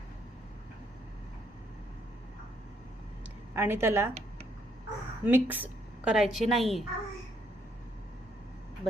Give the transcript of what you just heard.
आणि त्याला मिक्स करायचे नाही आहे.